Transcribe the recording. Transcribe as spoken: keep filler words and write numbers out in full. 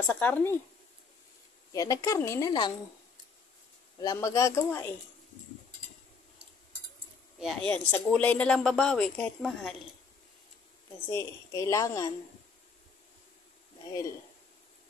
Sa karne. Kaya nagkarne na lang. Wala magagawa eh. Kaya ayan, sa gulay na lang babawi kahit mahal. Kasi kailangan. Dahil